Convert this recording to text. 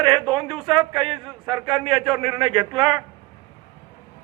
हे 2 दिवसात काही सरकारने याच्यावर निर्णय घेतला.